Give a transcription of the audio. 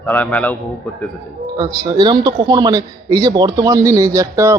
তারা মেলা উপভোগ করতে এসেছেন। আচ্ছা, এরম তো কখনো মানে এই যে বর্তমান দিনে যে একটা